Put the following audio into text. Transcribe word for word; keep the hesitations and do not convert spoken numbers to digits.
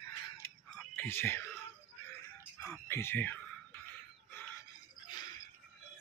आपकी जय, आपकी जय।